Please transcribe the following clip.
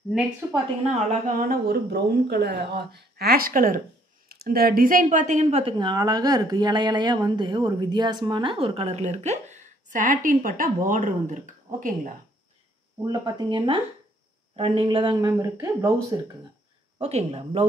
Next பார்த்தீங்கன்னா அழகான ஒரு brown colour, ash colour. இந்த டிசைன் பார்த்தீங்கன்னு பார்த்துக்குங்க, அழகாக இருக்குது. இலை இலையாக வந்து ஒரு வித்தியாசமான ஒரு கலரில் இருக்குது. சாட்டின் பட்டா பார்டர் வந்துருக்கு. ஓகேங்களா? உள்ளே பார்த்தீங்கன்னா ரன்னிங்கில் தாங்க மேம் இருக்குது. ப்ளவுஸ் இருக்குங்க. ஓகேங்களா?